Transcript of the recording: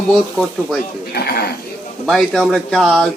বহুত কষ্ট পাইছে। বাড়িতে আমরা চাল।